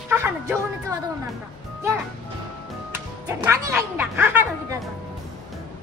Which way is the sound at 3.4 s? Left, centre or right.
Centre.